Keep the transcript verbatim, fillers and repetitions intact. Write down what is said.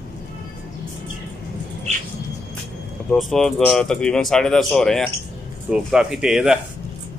तो दोस्तों तकरीबन साढ़े दस हो रहे हैं, धूप काफ़ी तेज़ है।